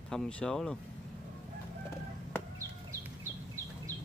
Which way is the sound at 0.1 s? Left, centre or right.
Centre.